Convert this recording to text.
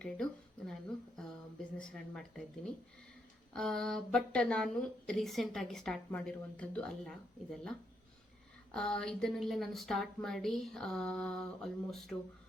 ನಾನು business run ಮಾಡ್ತಾ ಇದ್ದೀನಿ. ಬಟ್ ನಾನು ರೀಸೆಂಟಾಗಿ ಸ್ಟಾರ್ಟ್ ಮಾಡಿರುವಂಥದ್ದು ಅಲ್ಲ ಇದೆಲ್ಲ. ಇದನ್ನೆಲ್ಲ ನಾನು ಸ್ಟಾರ್ಟ್ ಮಾಡಿ ಆಲ್ಮೋಸ್ಟು.